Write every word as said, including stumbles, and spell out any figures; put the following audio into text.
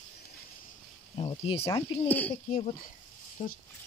Вот есть ампельные такие вот тоже.